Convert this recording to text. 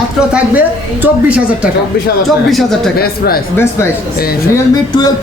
মাত্র থাকবে 24,000 টাকা। 24,000। 24,000 টাকা। Best price. Best price. Realme 12।